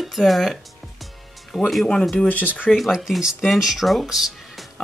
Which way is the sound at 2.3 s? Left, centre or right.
Left.